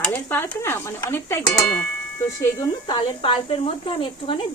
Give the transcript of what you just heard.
তালের পাল্প না মানে অনেকটাই ঘন, তো সেই জন্য তালের পাল্পের মধ্যে আমি একটুখানি